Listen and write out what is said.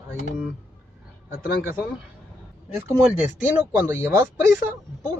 Hay un atrancazón. Es como el destino, cuando llevas prisa, ¡pum!